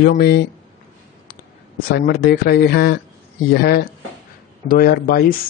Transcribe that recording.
Video में assignment देख रहे हैं, यह 2022।